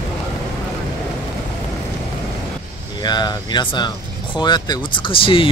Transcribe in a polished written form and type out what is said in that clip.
いやー、皆さん、こうやって美しい。